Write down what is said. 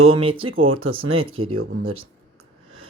Geometrik ortasına etki ediyor bunların.